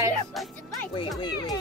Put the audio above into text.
Wait, wait, wait.